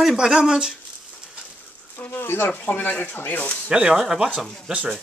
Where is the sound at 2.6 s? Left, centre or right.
Left.